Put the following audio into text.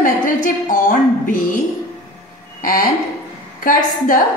Metal tip on B and cuts the